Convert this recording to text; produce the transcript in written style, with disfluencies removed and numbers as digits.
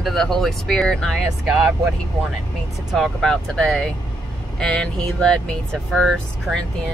To the Holy Spirit, and I asked God what he wanted me to talk about today, and he led me to 1 Corinthians.